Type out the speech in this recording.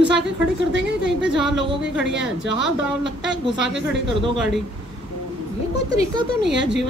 घुसा के खड़ी कर देंगे कहीं पे जहाँ लोगों की खड़ी है, जहाँ दाव लगता है घुसा के खड़ी कर दो गाड़ी। ये कोई तरीका तो नहीं है जीवन।